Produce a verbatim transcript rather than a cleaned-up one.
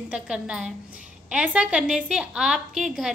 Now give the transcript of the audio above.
तक करना है। ऐसा करने से आपके घर।